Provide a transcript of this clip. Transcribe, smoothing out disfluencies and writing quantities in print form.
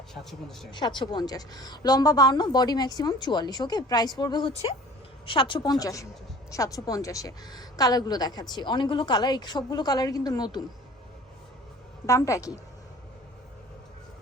750 টাকা। 750। লম্বা 52, body maximum 44। ওকে, price পড়বে হচ্ছে 750। 750-এ। কালারগুলো দেখাচ্ছি, অনেকগুলো কালার, এই সবগুলো কালার কিন্তু নতুন। দামটা কি?